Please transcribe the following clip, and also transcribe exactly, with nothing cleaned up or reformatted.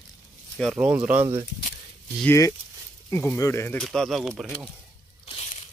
यार रोज रांझ ये घूमे उड़े हैं, देखो ताज़ा गोबर है।